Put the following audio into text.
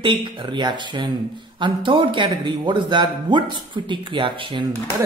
Wittig reaction. And third category, what is that? Wurtz-Fittig reaction. That